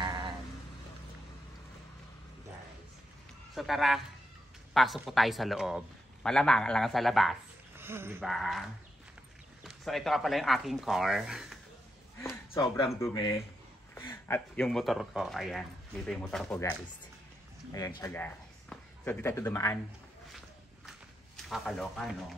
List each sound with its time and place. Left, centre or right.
0.0 s sheep: centre
3.5 s a man's voice: centre
12.2 s a sound: centre
13.0 s speech: centre
17.7 s speech: centre
21.4 s a man's voice: centre